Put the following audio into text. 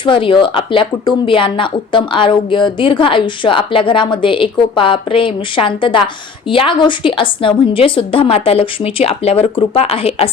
आपल्या कुटुंबियांना उत्तम आरोग्य, दीर्घ आयुष्य, आपल्या घरामध्ये एकोपा, प्रेम, शांतता या गोष्टी असणं म्हणजे सुद्धा माता लक्ष्मीची आपल्यावर कृपा आहे.